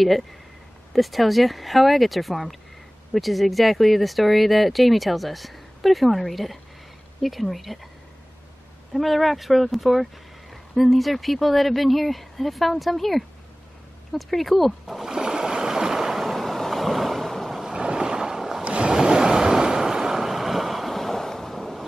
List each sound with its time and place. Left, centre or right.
0.9 s speech: centre
8.9 s speech: centre
15.0 s a sound: right
16.2 s vehicle: centre
17.6 s boat: right
18.6 s ocean: right
18.9 s waves: right; by 21.7 s centre